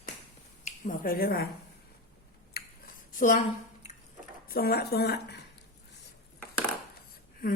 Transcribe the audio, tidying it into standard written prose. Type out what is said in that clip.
บอกเลยเลยว่า สวง สวงละ สวงละ